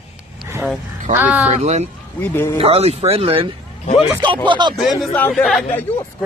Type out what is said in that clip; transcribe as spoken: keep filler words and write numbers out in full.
All right. Carly Um, Fridland? We did. Carly Fridland? You just gonna put her business out there like that? You a